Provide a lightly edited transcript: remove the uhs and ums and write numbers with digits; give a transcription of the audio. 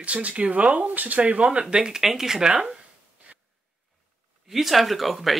Sinds ik hier woon, sinds wij hier wonen, denk ik één keer gedaan. Hier twijfel ik ook een beetje.